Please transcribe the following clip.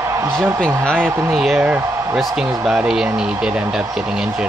Jumping high up in the air, risking his body, and he did end up getting injured.